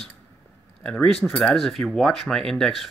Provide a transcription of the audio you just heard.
And the reason for that is if you watch my index